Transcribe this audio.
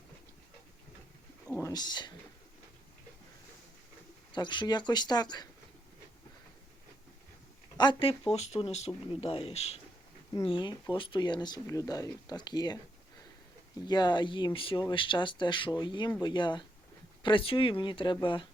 Ось. Так що якось так. А ти посту не соблюдаєш? Ні, посту я не соблюдаю. Так є. Я їм все весь час те, що їм, бо я працюю, мені треба.